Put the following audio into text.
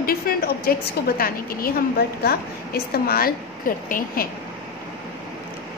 Different objects को बताने के लिए हम बट का इस्तेमाल करते हैं।